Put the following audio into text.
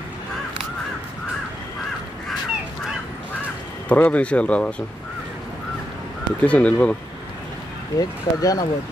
త్వరగా ఫినిష్ చేయాలి రా భాష, ఎక్కేసాను వెళ్ళిపోదాం. ఏ ఖజానా.